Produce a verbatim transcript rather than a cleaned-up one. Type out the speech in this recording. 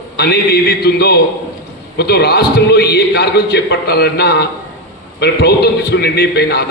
అనేది ఏదైతుందో, మొత్తం రాష్ట్రంలో ఏ కార్యక్రమం చేపట్టాలన్నా మరి ప్రభుత్వం తీసుకున్న నిర్ణయం పైన.